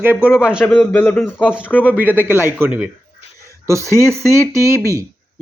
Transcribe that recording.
Subscribe করবে, পাশে bell button call করবে, ভিডিও থেকে লাইক করে নেবে। তো সিসিটিভি।